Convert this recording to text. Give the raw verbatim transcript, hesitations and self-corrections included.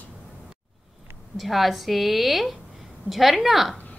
झा से झरना।